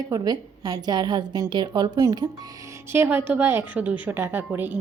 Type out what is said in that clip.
করবে, আর যার হাজব্যান্ডের অল্প ইনকাম সে হয়তো বা 100-200 টাকা করে।